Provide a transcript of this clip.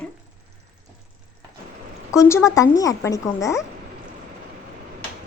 கொஞ்சமாக தண்ணி ஆட் பண்ணிக்கோங்க.